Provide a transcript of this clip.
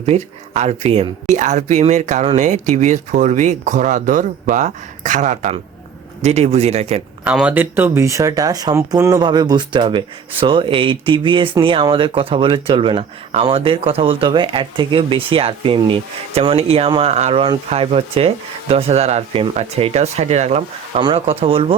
RPM. এই RPM এর কারণে টিভিএস 4V ঘোড়াদৌড় বা খাড়া টান, যেটাই বুঝি না কেন, আমাদের তো বিষয়টা সম্পূর্ণভাবে বুঝতে হবে। সো এই টিভিএস নিয়ে আমাদের কথা বলে চলবে না, আমাদের কথা বলতে হবে এর থেকে বেশি আরপিএম নিয়ে। যেমন ইয়ামা R15 হচ্ছে 10,000 আরপিএম। আচ্ছা, এটাও সাইডে রাখলাম। আমরা কথা বলবো।